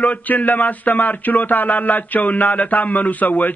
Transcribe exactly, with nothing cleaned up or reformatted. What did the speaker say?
ሌሎችን ለማስተማር ችሎታ ላላቸውና ለታመኑ ሰዎች።